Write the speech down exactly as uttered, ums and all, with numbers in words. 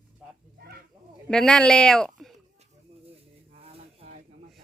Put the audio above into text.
แบบนั้นแล้ว